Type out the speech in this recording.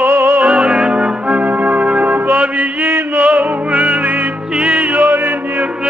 וינו לציון.